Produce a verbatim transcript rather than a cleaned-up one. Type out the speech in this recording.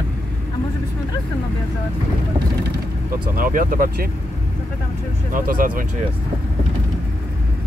A może byśmy od razu ten obiad załatwili babci? To co, na obiad do babci? Zapytam, czy już jest. No to zadzwoń, czy jest.